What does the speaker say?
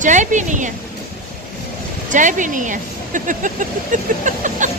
चाय पीनी है, चाय पीनी है।